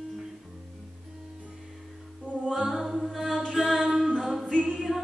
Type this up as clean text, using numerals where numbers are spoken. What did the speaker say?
Och alla drömmar vi.